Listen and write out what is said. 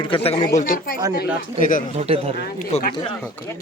करता का मी बोलतो? हे दादा. बघतो. हा, कर.